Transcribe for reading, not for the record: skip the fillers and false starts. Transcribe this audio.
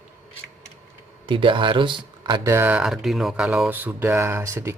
Tidak harus ada Arduino kalau sudah sedikit.